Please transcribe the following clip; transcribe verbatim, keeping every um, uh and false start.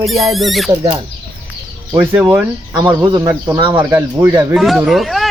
বেড়ি আয় ধরবে তোর গাল। হইছে বোন, আমার বুঝন লাগতো না, আমার গাল বুইড়া বেড়ি ধরো।